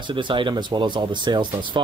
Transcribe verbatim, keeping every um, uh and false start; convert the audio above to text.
Of this item as well as all the sales thus far.